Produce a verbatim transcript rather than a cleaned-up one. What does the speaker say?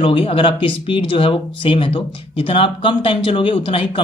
चलोगे, अगर आपकी स्पीड जो है वो सेम है तो जितना आप कम टाइम चलोगे उतना ही कम।